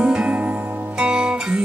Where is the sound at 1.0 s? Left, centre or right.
Centre.